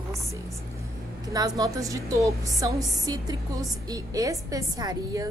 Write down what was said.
Vocês. Que nas notas de topo são cítricos e especiarias.